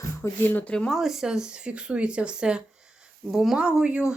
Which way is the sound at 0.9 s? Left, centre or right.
Centre.